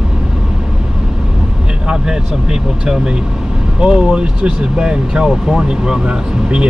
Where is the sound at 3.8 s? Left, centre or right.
Right.